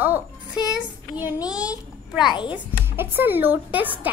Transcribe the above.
Of his unique prize. It's a lotus.